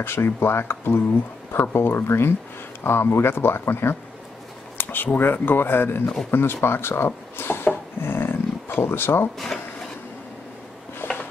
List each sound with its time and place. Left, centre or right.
0.0 s speech: left
4.7 s speech: left
6.3 s rub: left
8.8 s speech: left
9.4 s a sound: centre
11.0 s a sound: left